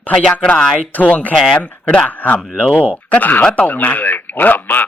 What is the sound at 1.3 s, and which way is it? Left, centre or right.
Speech, centre.